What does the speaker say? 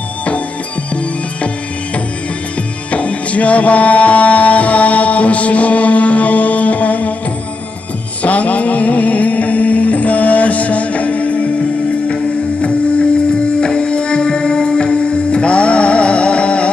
জবা কুসুম সংকশ।